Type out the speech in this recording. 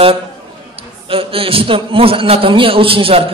Что-то можно, Ната, мне очень жарко.